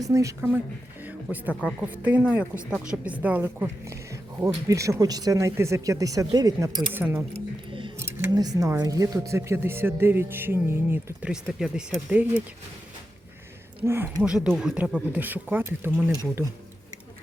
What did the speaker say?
Знижками. Ось така кофтина, якось так, щоб іздалеку. Більше хочеться знайти за 59 написано. Ну, не знаю, є тут за 59 чи ні. Ні, тут 359. Ну, може, довго треба буде шукати, тому не буду.